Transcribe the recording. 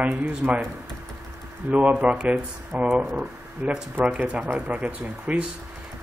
Use my lower bracket or left bracket and right bracket to increase.